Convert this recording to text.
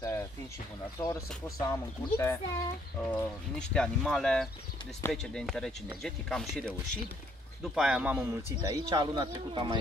Fiind și vânător, să pot să am în curte niște animale de specie de interes cinegetic, am și reușit. După aia m-am înmulțit aici, luna trecută am mai